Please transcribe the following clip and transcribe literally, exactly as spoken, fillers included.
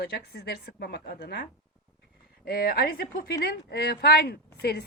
Olacak sizleri sıkmamak adına. E, Alize Puffy'nin e, Fine serisi.